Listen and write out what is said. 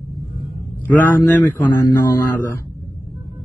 رحم نمی‌کنن نامردا.